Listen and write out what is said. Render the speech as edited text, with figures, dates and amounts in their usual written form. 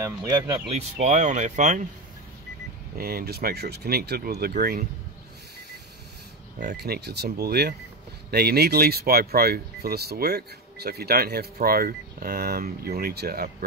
We open up LeafSpy on our phone and just make sure it's connected with the green connected symbol there. Now you need LeafSpy Pro for this to work, so if you don't have Pro, you'll need to